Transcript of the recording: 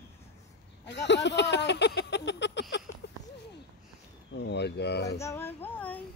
I got my boy. Oh my God. I got my boy.